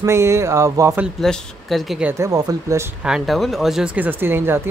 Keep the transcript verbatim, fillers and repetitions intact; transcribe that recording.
इसमें ये waffle plush करके कहते हैं, waffle plush hand towel, और जो इसकी सस्ती रेंज आती है।